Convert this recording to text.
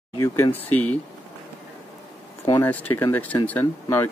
You can see phone has taken the extension. Now you